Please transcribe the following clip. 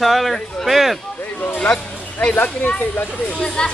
Tyler, spin. There you go. Lock, hey, lock it in, Kate, lock it in.